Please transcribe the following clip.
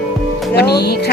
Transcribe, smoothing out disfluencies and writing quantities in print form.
วันนี้ค่ะ